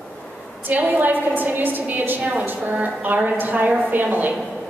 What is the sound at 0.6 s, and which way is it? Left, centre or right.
A woman's voice, right.